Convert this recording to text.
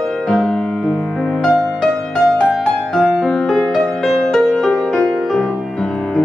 (no speech)